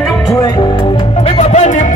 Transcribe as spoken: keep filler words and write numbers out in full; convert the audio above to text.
Nnwomtoe me papa nim.